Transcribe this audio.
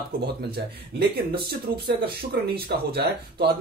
आपको बहुत मिल जाए। लेकिन निश्चित रूप से अगर शुक्र नीच का हो जाए तो आदमी।